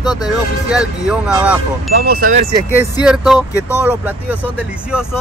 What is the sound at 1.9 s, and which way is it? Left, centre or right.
Speech, right.